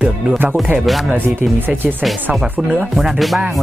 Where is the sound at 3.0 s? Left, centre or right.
Centre.